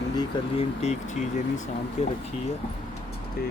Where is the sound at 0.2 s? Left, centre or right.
Left.